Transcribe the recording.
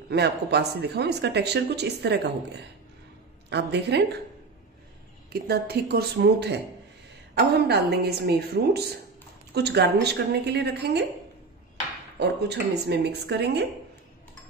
मैं आपको पास से दिखाऊं, इसका टेक्सचर कुछ इस तरह का हो गया है। आप देख रहे हैं ना कितना थिक और स्मूथ है। अब हम डाल देंगे इसमें फ्रूट्स, कुछ गार्निश करने के लिए रखेंगे और कुछ हम इसमें मिक्स करेंगे।